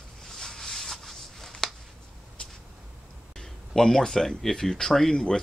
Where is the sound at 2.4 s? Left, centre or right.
Left.